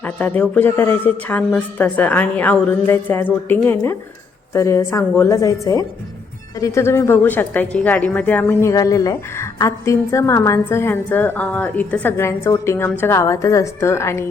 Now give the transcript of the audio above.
आता देवपूजा करायची छान मस्त असं आणि आवरून जायचं आहे. आज वोटिंग आहे ना, तर सांगोला जायचं आहे. तर इथं तुम्ही बघू शकता की गाडीमध्ये आम्ही निघालेलो आहे. आत्तींचं, मामांचं, ह्यांचं इथं सगळ्यांचं वोटिंग आमच्या गावातच असतं आणि.